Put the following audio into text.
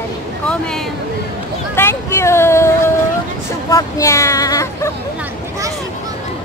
Komen. Thank you supportnya.